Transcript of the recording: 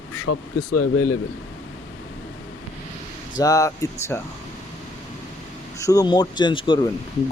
সব কিছু অ্যাভেলেবেল, যা ইচ্ছা, শুধু মোড চেঞ্জ করবেন।